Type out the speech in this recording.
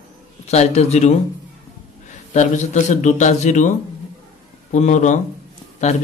চাৰিটা জিৰ', তাৰপিছত আছে দুটা জিৰ' 15। তাৰ।